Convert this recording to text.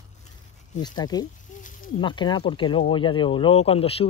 Y está aquí, más que nada porque luego, ya digo, luego cuando sube.